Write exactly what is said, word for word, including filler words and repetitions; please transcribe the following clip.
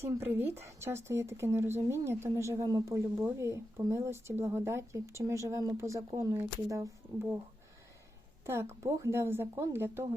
Всім привіт! Часто є таке нерозуміння, то ми живемо по любові, по милості, благодаті, чи ми живемо по закону, який дав Бог. Так, Бог дав закон для того,